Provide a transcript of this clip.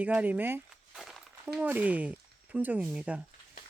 비가림의 홍월이 품종입니다.